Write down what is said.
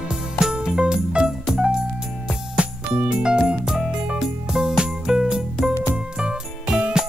(no speech)